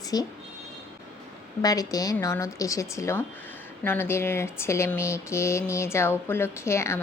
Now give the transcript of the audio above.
বাড়িতে ননদ এসেছিল, ননদের ছেলে মেয়েকে নিয়ে যাওয়া উপলক্ষে।